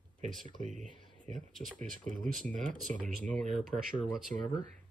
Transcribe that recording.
Basically, yeah, just basically loosen that so there's no air pressure whatsoever.